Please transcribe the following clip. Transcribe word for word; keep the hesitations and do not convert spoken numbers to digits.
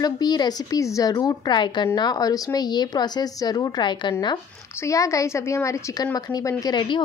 लोग भी ये रेसिपी ज़रूर ट्राई करना और उसमें ये प्रोसेस ज़रूर ट्राई करना। सो या गाइस, अभी हमारी चिकन मखनी बन के रेडी हो।